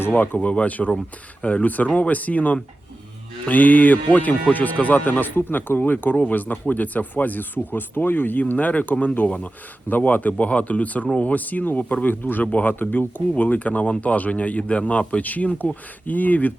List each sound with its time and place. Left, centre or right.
0.0 s speech: left